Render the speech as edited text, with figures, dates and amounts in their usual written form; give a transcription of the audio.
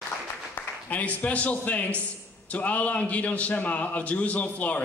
And a special thanks to Allah and Gidon Shema of Jerusalem Florist.